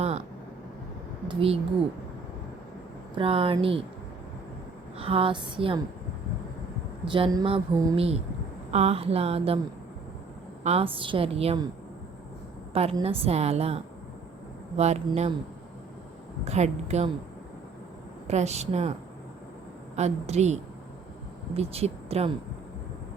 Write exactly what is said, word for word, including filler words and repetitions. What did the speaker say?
ద్విగు, ప్రాణి, హాస్యం, జన్మభూమి, ఆహ్లాదం, ఆశ్చర్యం, పర్ణశాల, వర్ణం, ఖడ్గం, ప్రశ్న, అద్రి, విచిత్రం.